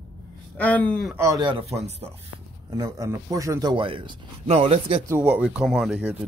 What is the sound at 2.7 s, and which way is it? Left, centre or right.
Speech, centre.